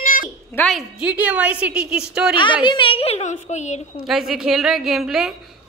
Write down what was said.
Guys GTA Vice City की story. अभी मैं खेल रहा हूँ उसको, ये देखो। गाइस ये खेल रहा है गेम प्ले।